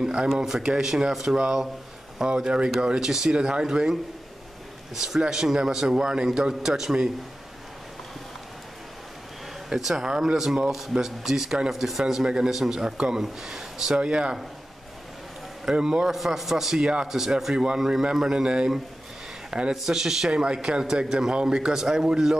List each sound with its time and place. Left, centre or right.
0.0 s speech: right
0.3 s speech: centre
4.9 s speech: centre
9.7 s speech: centre
13.9 s speech: right
15.6 s speech: centre
16.1 s speech: centre
19.7 s speech: centre